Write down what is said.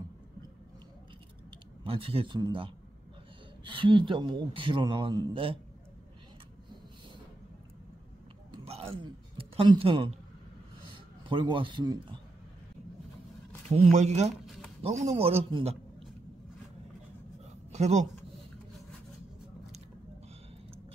마치겠습니다. 12.5km 남았는데 13,000원 벌고 왔습니다. 돈 벌기가 너무너무 어렵습니다. 그래도.